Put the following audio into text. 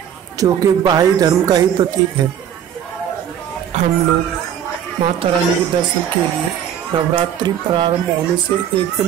जो कि बहाई धर्म का ही प्रतीक है। हम लोग माता रानी के दर्शन के लिए नवरात्रि प्रारंभ होने से एक दिन।